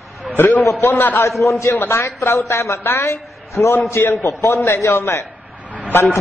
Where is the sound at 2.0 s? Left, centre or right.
Left.